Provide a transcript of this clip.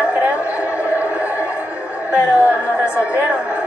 Creo, pero nos resolvieron.